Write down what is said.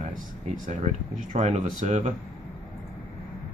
It's errored. Let's just try another server.